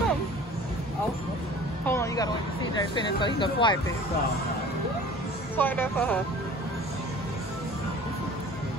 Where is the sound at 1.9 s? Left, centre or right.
Centre.